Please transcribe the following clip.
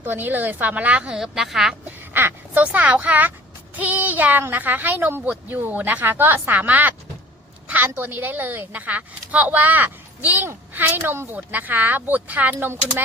ตัวนี้เลยฟาร์มาล่าเฮิร์บนะคะอ่ะสาวๆคะที่ยังนะคะให้นมบุตรอยู่นะคะ ก็สามารถ ทานตัวนี้ได้เลยนะคะ เพราะว่ายิ่งให้นมบุตรนะคะ บุตรทานนมคุณแม่